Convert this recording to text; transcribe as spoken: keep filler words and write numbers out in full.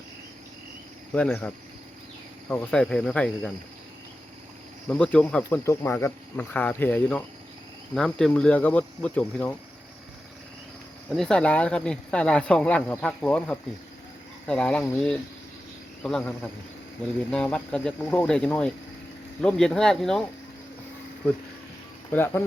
เพื่อนนะครับ เขาก็ใส่แพไม้ไผ่คือกัน มันบ่จมครับฝนตกมาก็มันคาแพอยู่เนาะ น้ำเต็มเรือก็บ่บ่จมพี่น้อง อันนี้ศาลานะครับนี่ศาลาสองหลังครับพักร้อนครับนี่ ศาลาหลังนี้ กำลังทำครับนี่บริเวณหน้าวัดก็จะโล่งๆได้จะน้อย ร่มเย็นขนาดพี่น้อง พุด เวลาพัน